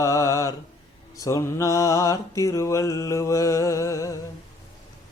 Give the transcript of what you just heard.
சொன்னார் Thiruvalluvar.